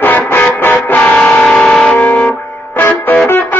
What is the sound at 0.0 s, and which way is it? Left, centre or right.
Music, left.